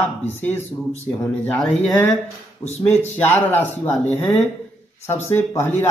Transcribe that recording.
विशेष रूप से होने जा रही है। उसमें चार राशि वाले हैं। सबसे पहली।